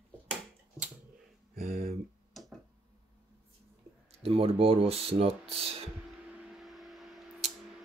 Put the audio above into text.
The motherboard was not.